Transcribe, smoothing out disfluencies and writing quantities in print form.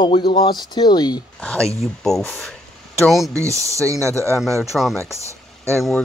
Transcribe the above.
We lost Tilly. Hi, you both. Don't be saying that to animatronics. And we're